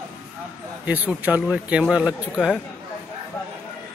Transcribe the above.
ये शूट चालू है, कैमरा लग चुका है।